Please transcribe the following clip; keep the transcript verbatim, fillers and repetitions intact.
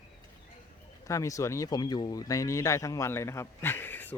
ถ้ามีสวนอย่างนี้ผมอยู่ในนี้ได้ทั้งวันเลยนะครับ